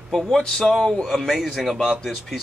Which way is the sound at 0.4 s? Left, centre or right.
Centre.